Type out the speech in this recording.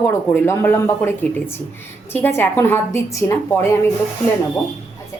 বড় করে লম্বা লম্বা করে কেটেছি, ঠিক আছে? এখন হাত দিচ্ছি না, পরে আমি এগুলো খুলে নেব। আচ্ছা।